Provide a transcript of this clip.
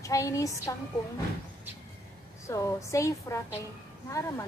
Chinese kangkong. So safe ra kay naa ra man.